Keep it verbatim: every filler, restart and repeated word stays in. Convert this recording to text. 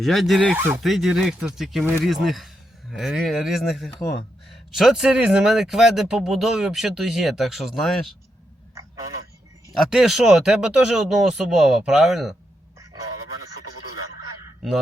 Я директор, ти директор, тільки ми різних рі- різних тихо. Що це різне? У мене кведи по будові взагалі то є, так що знаєш. Ну, ну. А ти що, у тебе теж одноособова, правильно? Ну, але в мене суто будовляна. Ну.